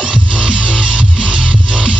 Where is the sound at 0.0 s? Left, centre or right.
Right.